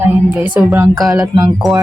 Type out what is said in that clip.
Ayan guys, sobrang kalat ng kwarto.